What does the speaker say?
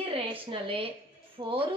రేషనలే, 4.